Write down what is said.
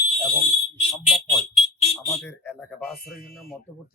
এবং যদি সম্ভব হয় আমাদের এলাকা বাহারছড়া ইউনিয়নের মধ্যবর্তী।